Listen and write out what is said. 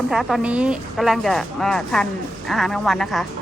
คะตอนนี้กำลังจะมาทานอาหารกลางวันนะคะ